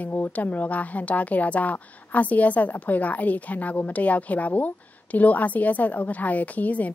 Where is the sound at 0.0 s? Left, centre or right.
Left.